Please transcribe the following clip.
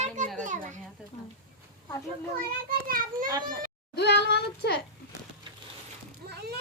આટલું જ લેવાનું? બધું હાલવાનું જ છે.